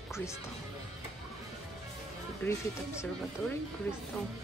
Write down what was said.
Crystal. Griffith Observatory Crystal.